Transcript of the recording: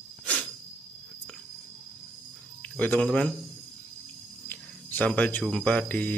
Oke teman-teman, sampai jumpa di